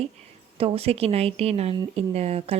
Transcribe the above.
தோசைக்கு நைட்டே நான் இந்த.